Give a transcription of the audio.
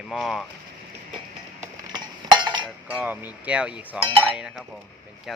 หม้อ แล้วก็มีแก้วอีก2ใบนะครับผมเป็นแก้ว